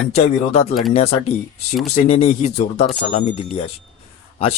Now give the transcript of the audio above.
यांच्या विरोधात लढण्यासाठी शिवसेनेने ही जोरदार सलामी दिली आहे.